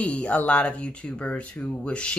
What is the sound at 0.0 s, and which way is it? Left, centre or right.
Speech, left.